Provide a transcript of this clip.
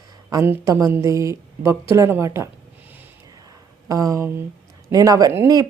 అంతమంది భక్తులు అన్నమాట. నేను అవన్నీ.